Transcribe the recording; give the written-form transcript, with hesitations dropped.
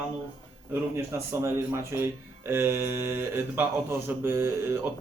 Również nasz sommelier Maciej dba o to, żeby